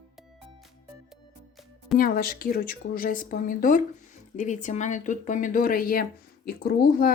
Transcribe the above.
Зняла шкірочку вже з помідор. Дивіться, у мене тут помідори є і кругла.